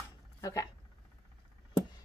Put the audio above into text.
Okay.